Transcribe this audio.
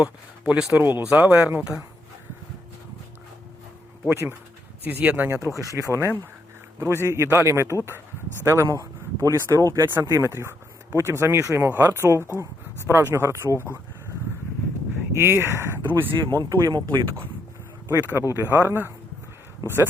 Полістиролу завернута. Потім ці з'єднання трохи шліфонем, друзі. І далі ми тут стелимо полістирол 5 см. Потім замішуємо гарцовку, справжню гарцовку. І, друзі, монтуємо плитку. Плитка буде гарна. Ну, все.